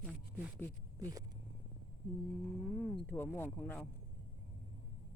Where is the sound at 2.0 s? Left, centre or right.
Centre.